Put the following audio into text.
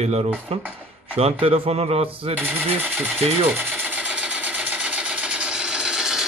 Şeyler olsun. Şu an telefonun rahatsız edici bir şey yok.